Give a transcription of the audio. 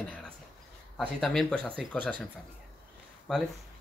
Gracia. Así también pues hacéis cosas en familia, ¿vale?